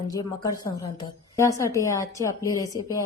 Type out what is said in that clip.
म्हणजे मकर संक्रांत. त्यासाठी आजची आपली रेसिपी.